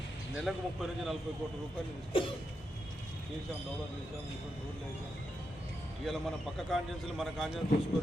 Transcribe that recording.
నెలకు 30 నుంచి 40 కోట్ల రూపాయలు ఇస్తాను చేసాం, డెవలప్ చేసాం, ఇటువంటి రోడ్లు వేసాం. ఇవాళ మన పక్క కాన్స్టిట్యున్సీలు మన కాన్స్టిట్యున్సీ చూసుకోరు.